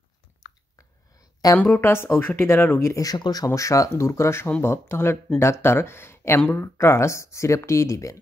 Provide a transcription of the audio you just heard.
অ্যামব্রোটাস ঔষধটি দ্বারা রোগীর এ সকল সমস্যা দূর করা সম্ভব, তাহলে ডাক্তার অ্যামব্রোটাস সিরাপটি দিবেন।